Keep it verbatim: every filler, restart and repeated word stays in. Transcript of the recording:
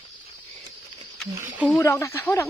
โอ้ดอกดักเขาดอก